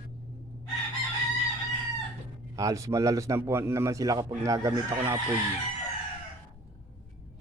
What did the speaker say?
Halos malalos na po naman sila kapag nagamit ako ng apoy.